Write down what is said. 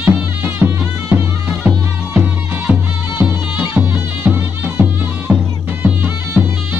(no speech)